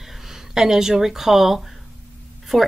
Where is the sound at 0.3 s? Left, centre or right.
Centre.